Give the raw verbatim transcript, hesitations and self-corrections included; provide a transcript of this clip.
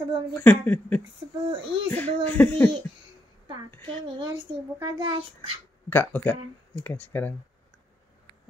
Sebelum dipakai, sebelum ih, sebelum dipakai ini harus dibuka guys. Buka, buka. Oke, sekarang.